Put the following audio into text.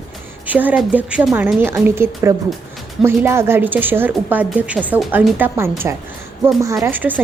शहर अध्यक्ष माननीय अनिकेत प्रभू, महिला आघाडीच्या शहर उपाध्यक्षा सौ अनिता पांचाळ व महाराष्ट्र.